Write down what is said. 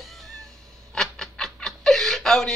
How many